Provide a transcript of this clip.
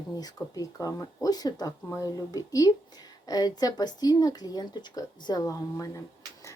З копійками. Ось отак, мої любі. І ця постійна клієнточка взяла у мене.